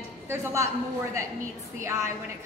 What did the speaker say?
There's a lot more that meets the eye when it